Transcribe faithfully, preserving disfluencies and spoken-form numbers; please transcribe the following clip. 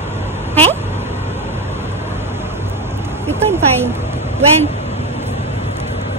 Hey? You can find when?